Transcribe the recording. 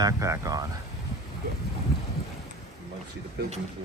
Backpack on. You might see the pilgrims.